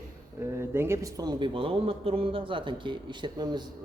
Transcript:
Denge pistonlu bir vana olmak durumunda. Zaten ki işletmemiz